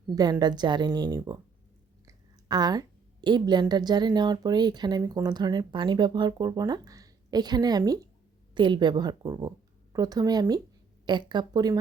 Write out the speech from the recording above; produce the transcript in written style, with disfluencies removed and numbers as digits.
Blender জারে নিয়ে নিব। আর এই ব্লেন্ডার জারে নেওয়ার পরে এখানে আমি কোনো ধরনের পানি ব্যবহার করব না, এখানে আমি তেল ব্যবহার করব। প্রথমে আমি 1 কাপ পরিমাণ।